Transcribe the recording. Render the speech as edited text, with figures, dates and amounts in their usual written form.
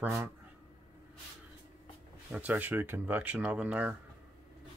Front. That's actually a convection oven there.